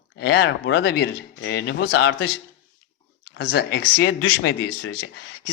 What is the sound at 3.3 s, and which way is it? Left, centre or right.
Speech, left.